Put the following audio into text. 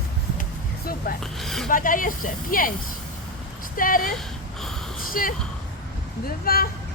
Super. Uwaga jeszcze. 5, 4, 3, 2.